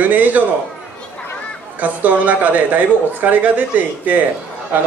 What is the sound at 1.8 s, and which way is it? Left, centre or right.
A man's voice, right.